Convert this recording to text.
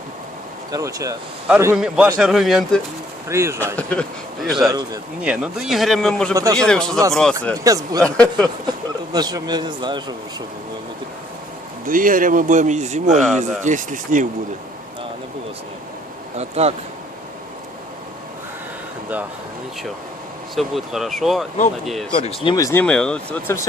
Короче, Ваші аргументи. Приезжайте. Приїжджайте. Ні, ну до Ігоря ми може приїдемо, якщо запросить. Без будет. Тут на чем я не знаю, что ну, тут До Ігоря ми будемо і зимою їздити, якщо сніг буде. А, не было снега. А так, Да, ничего. Все будет хорошо, Ну, надеюсь. Толік, зніми, зніми. Ну, це все.